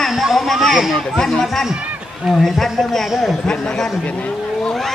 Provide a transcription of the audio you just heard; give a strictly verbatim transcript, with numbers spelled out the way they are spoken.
แม่โอ้แม่แม่ท่านมาท่านเออให้ท่านเด้อแม่เด้อท่านมาท่านโอ้ย